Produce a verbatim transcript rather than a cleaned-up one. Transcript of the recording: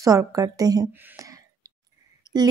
Solve करते हैं।